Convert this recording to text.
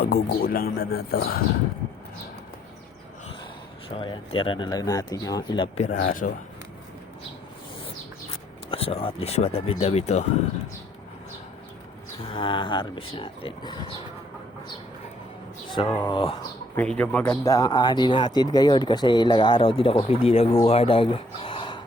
Magugulang na na to. So ayan, tira na lang natin yung ilang piraso. So at least madami-dami to. Harvest natin. So medyo maganda ang ani natin ngayon kasi ilang araw din ako hindi naguha ng